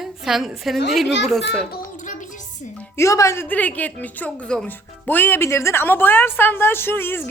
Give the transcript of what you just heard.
Senin değil mi burası? Biraz daha doldurabilirsin. Yo, bence direkt 70, çok güzel olmuş. Boyayabilirdin ama boyarsan da şu iz.